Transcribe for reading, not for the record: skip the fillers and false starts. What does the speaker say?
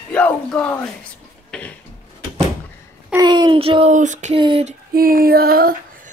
Yo guys, Angels Kid here.